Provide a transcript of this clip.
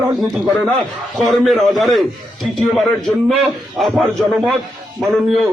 রাজনীতি করে না, কর্মের আধারে তৃতীয়বারের জন্য আপার জনমত মাননীয়।